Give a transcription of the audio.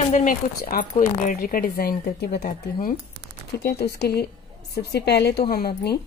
अंदर मैं कुछ आपको एम्ब्रॉयडरी का डिजाइन करके बताती हूँ, ठीक है। तो उसके लिए सबसे पहले तो हम अपनी